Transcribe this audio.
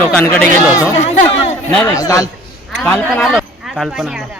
लोकांकडे गेलो होतो. नाही नाही, काल पण आलो, काल पण आलो.